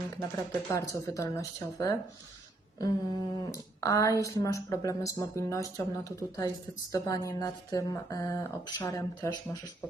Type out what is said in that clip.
Naprawdę bardzo wydolnościowy. A jeśli masz problemy z mobilnością, no to tutaj zdecydowanie nad tym obszarem też możesz.